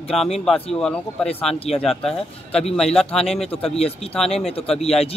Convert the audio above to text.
ग्रामीण वासियों वालों को परेशान किया जाता है, कभी महिला थाने में तो कभी एसपी थाने में तो कभी आईजी।